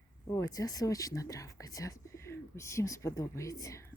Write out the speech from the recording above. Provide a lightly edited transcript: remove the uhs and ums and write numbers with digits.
О, ця сочна травка, ця усім сподобається.